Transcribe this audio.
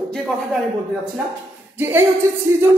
যে কথাটা আমি বলতে যাচ্ছিলাম যে এই হচ্ছে সৃজন।